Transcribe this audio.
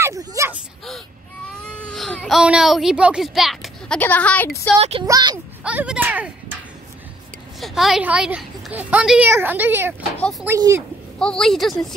Yes! Oh no, he broke his back. I gotta hide so I can run over there. Hide, hide. Under here, under here. Hopefully he doesn't see.